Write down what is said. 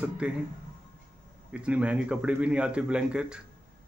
सकते हैं, इतने महंगे कपड़े भी नहीं आते ब्लैंकेट।